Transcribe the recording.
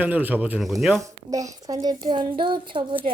편으로 접어주는군요. 네, 반대편도 접어줘요.